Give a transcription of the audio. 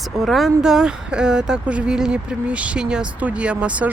Оренда, також вільні приміщення, студія масажу.